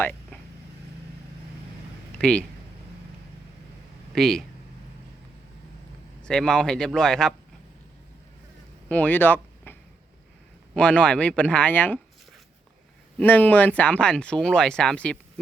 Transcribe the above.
พี่ พี่ ใส่เมาให้เรียบร้อยครับ ฮู้อยู่ดอก งัวน้อยบ่มีปัญหาหยัง 13,000 สูง 130